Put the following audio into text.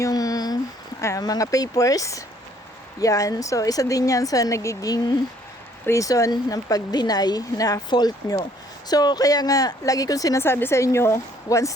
Yung mga papers. Yan. So, isa din yan sa nagiging reason ng pag-deny na fault nyo. So, kaya nga, lagi kong sinasabi sa inyo, one